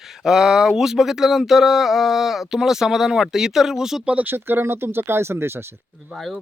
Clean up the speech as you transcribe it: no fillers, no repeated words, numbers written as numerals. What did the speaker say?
ऊस बघितल्यानंतर तुम्हाला समाधान वाटतं. इतर ऊस उत्पादक शेतकऱ्यांना तुमचा काय संदेश असेल? बायो.